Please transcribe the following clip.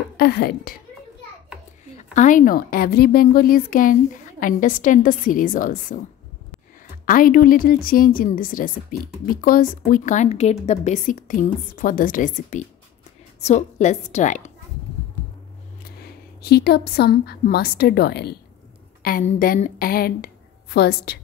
Ahead. I know every Bengalis can understand the series also. I do little change in this recipe because we can't get the basic things for this recipe. So let's try. Heat up some mustard oil and then add first